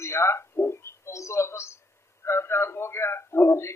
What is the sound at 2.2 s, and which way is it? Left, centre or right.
A man's voice, left.